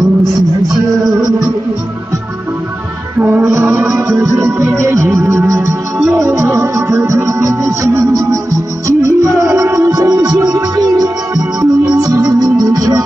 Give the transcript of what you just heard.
思旧。我望着天边的云，也望着天边的星，寄望着真心的彼此的。